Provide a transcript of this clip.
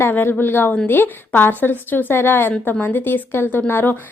అవైలబుల్గా ఉంది. పార్సల్స్ చూసారా ఎంతమంది తీసుకెళ్తున్నారో.